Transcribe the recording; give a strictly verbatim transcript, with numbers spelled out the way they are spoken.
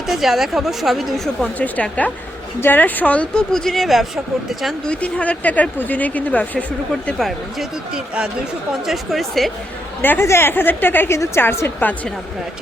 যা দেখাবো সবই দুশো পঞ্চাশ টাকা। যারা স্বল্প পুঁজি নিয়ে ব্যবসা করতে চান, দুই তিন হাজার টাকার পুঁজি নিয়ে কিন্তু ব্যবসা শুরু করতে পারবেন। যেহেতু তিন দুশো পঞ্চাশ করে সেট, দেখা যায় এক হাজার টাকায় কিন্তু চার সেট পাচ্ছেন আপনারা।